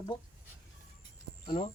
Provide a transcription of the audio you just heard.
Ano?